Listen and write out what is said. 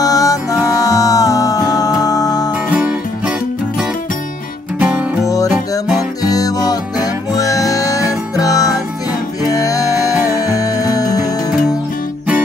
¿Por qué motivo te muestras infiel?